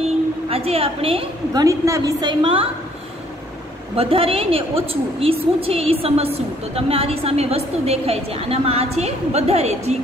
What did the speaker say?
આજે આપણે ગણિતના વિષયમાં વધારે ને ઓછું એ શું છે એ સમજશું. તો તમારી સામે વસ્તુ દેખાય છે, આનામાં આ છે વધારે, જે.